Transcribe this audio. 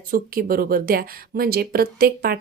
चूक की बरोबर द्या. म्हणजे प्रत्येक पाठ.